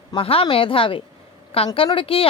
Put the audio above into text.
మహామేధావి. కంకణుడికి